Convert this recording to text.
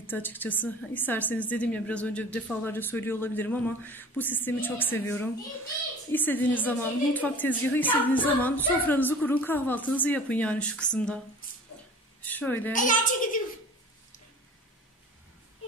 Açıkçası. İsterseniz dedim ya biraz önce defalarca söylüyor olabilirim ama bu sistemi çok seviyorum. İstediğiniz zaman mutfak tezgahı, istediğiniz zaman sofranızı kurun, kahvaltınızı yapın yani şu kısımda. Şöyle.